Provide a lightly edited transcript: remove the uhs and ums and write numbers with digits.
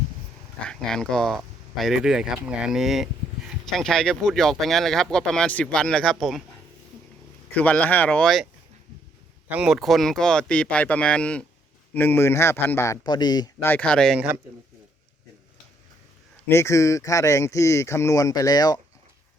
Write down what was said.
อ่ะงานก็ไปเรื่อยๆครับ งานนี้ ช่างชัยก็พูดหยอกไปงั้นแหละครับ ก็ประมาณ 10 วันแล้วครับผม คือวันละ500ทั้งหมดคนก็ตีไปประมาณ 15,000 บาท พอดีได้ค่าแรงครับ นี่คือค่าแรงที่คำนวณไปแล้ว